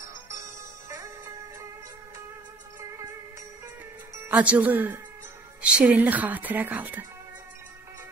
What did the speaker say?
Acılı, şirinli xatirə qaldı.